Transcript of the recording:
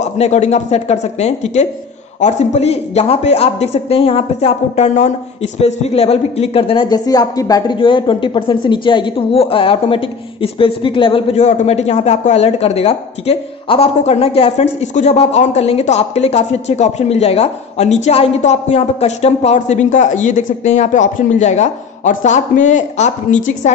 अपने अकॉर्डिंग आप सेट कर सकते हैं, ठीक है। और सिंपली यहाँ पे आप देख सकते हैं, यहाँ पे से आपको turn on specific level पे क्लिक कर देना है। जैसे ही आपकी बैटरी जो है 20% से नीचे आएगी तो वो automatic specific level पे जो है ऑटोमेटिक यहाँ पे आपको अलर्ट कर देगा, ठीक है। अब आपको करना क्या है फ्रेंड्स, इसको जब आप ऑन कर लेंगे तो आपके लिए काफ़ी अच्छे का ऑप्शन मिल जाएगा। और नीचे आएंगे तो आपको यहाँ पे custom power saving का ये देख सकते हैं यहाँ पे ऑप्शन मिल जाएगा। और साथ में आप नीचे की साइड।